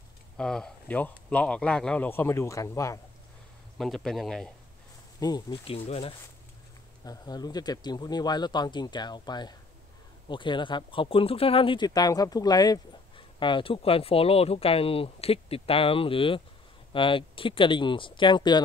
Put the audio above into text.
เดี๋ยวรอออกรากแล้วเราเข้ามาดูกันว่า มันจะเป็นยังไง นี่มีกิ่งด้วยนะ ลุงจะเก็บกิ่งพวกนี้ไว้แล้วตอนกิ่งแก่ออกไป โอเคนะครับ ขอบคุณทุกท่านที่ติดตามครับ ทุกไลฟ์ ทุกการ follow ทุกการคลิกติดตามหรือ คลิกกระดิ่งแจ้งเตือน